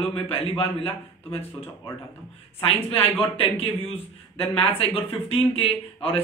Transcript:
में पहली बार मिला तो मैं सोचा और डालता हूँ। साइंस में I got 10K views, then maths I got 15K और।